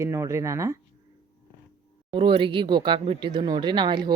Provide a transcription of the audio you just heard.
ನೋಡ್ರಿ ನಾನು. 3:30ಗೆ ಗೋಕಾಕ್ ಬಿಟ್ಟಿದ್ದು ನೋಡ್ರಿ. ನಾವು ಅಲ್ಲಿ.